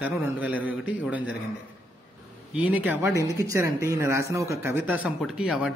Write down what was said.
2021 ఇవ్వడం జరిగింది. ఈయనకి అవార్డు ఎందుకు ఇచ్చారంటే ఈయన రాసిన ఒక కవితా సంపుటికి అవార్డు.